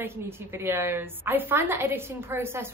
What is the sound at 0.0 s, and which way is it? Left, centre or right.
A woman's voice, centre.